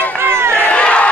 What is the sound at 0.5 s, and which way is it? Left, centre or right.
Crowd, centre.